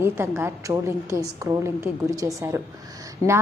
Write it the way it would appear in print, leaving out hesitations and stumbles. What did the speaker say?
విపరీతంగా ట్రోలింగ్కి, స్క్రోలింగ్కి గురి చేశారు.